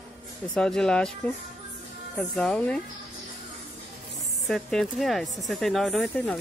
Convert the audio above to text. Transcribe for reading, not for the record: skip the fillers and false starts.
Pessoal, de elástico, casal, né? R$ 70, R$ 69,99.